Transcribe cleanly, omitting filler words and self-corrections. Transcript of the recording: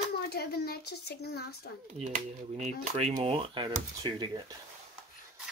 More to open, that's the second last one. Yeah, we need 3 more out of 2 to get.